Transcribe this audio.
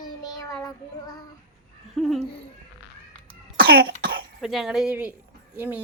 മീനെ വളർന്നു വാ. അപ്പം ഞങ്ങൾ ഈ മീൻ.